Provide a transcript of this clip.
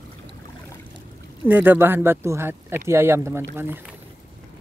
Ini ada bahan batu hati ayam teman-teman ya.